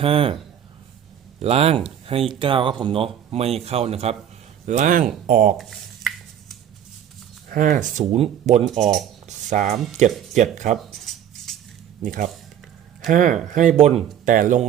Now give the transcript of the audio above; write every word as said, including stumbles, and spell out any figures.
ห้า ล่างให้ เก้า ครับผมเนาะไม่เข้านะครับ ล่างออก ห้าสิบ บนออก สามเจ็ดเจ็ด ครับ นี่ครับ ห้า ให้บนแต่ลง